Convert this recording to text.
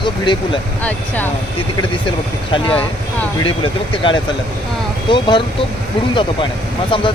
जो भिडे पूल आहे. ते तिकडे दिसेल बघ, ते खाली आहे. तो भिडे पूल आहे, ते बघ, ते गाड्या चालल्या. तो भर तो बुडून जातो पाण्यात. मग समजा.